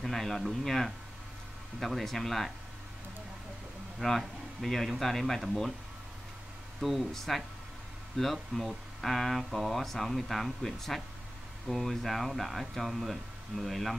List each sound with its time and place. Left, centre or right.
0.0 s speech: centre
4.0 s speech: centre
6.8 s speech: centre